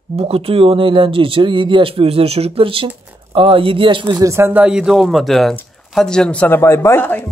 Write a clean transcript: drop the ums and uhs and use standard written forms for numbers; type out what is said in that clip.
Bu kutu yoğun eğlence içerir. 7 yaş ve üzeri çocuklar için. Aa, 7 yaş ve üzeri, sen daha 7 olmadın. Hadi canım, sana bay bay.